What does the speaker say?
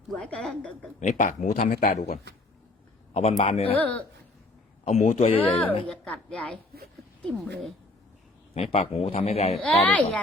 ไหนปากหมูทำให้ตาดูก่อน เอาบานๆเลยนะ เออ เอาหมูตัวใหญ่ๆเลยนะ อย่ากัดยายจิ้มเลย ไหนปากหมูทำให้ตาดูก่อน อย่า